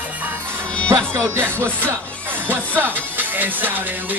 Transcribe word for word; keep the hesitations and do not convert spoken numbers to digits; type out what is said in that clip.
Roscoe Dash, what's up? What's up? And shout it, we.